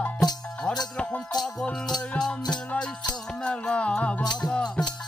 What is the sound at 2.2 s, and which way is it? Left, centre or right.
Music, centre.